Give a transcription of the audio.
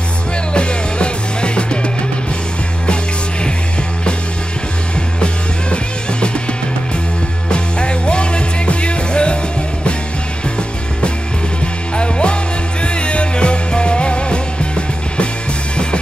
Sweet little love maker. I wanna take you home. I wanna do you no harm.